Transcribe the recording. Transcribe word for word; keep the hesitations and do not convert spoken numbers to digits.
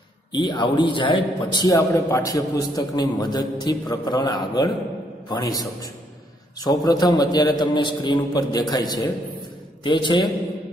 એ આવડી જાય પછી આપણે પાઠ્યપુસ્તકની મદદથી પ્રકરણ આગળ ભણી શકશું. સૌપ્રથમ અત્યારે તમને સ્ક્રીન ઉપર દેખાય છે તે છે.